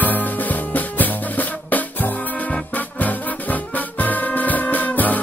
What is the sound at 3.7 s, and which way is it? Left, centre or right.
Music, left.